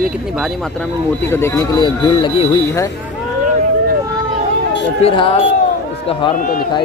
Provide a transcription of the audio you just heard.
कितनी भारी मात्रा में मूर्ति को देखने के लिए भीड़ लगी हुई है। तो फिलहाल इसका हॉर्न को दिखाई।